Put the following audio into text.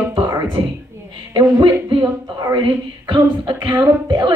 Authority. And with the authority comes accountability.